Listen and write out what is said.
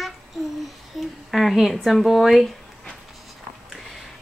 Our handsome boy.